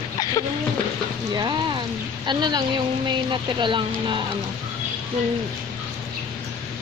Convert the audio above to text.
Yan. Ano lang yung may natira lang na ano. Yung.